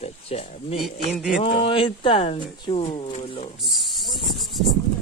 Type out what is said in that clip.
Indito. Ay, tan chulo.